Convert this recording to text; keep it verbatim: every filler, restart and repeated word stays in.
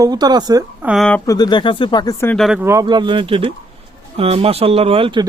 কবুতর আছে, আহ, আপনাদের দেখাচ্ছি পাকিস্তানি ডাইরেক্ট র ব্লাড লাইনের টেডি, মাশাল্লাহ রয়্যাল টেডি।